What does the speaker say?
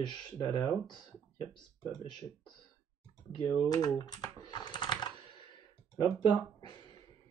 That out. Yep, publish it. Go. Hop.